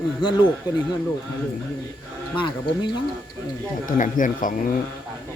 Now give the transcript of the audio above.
เฮือนลูกตัวนี้เฮือนลูกลูกมาอยู่มาก็บ่มีหยัง ครับตอนนั้นเพื่อนของ